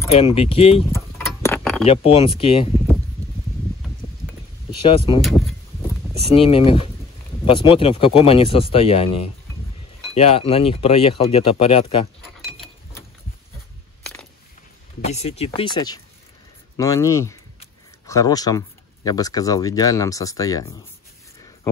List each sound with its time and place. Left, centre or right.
0.1 s speech: centre
1.1 s tick-tock: centre
1.9 s speech: centre
4.6 s speech: centre
6.3 s speech: centre
15.0 s speech: centre